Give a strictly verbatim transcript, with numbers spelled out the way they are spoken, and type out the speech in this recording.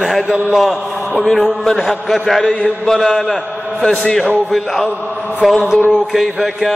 هدى الله ومنهم من حقت عليه الضلالة، فسيحوا في الأرض فانظروا كيف كان.